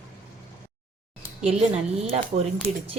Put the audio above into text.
எள்ளு நல்லா பொரிஞ்சிடுச்சு.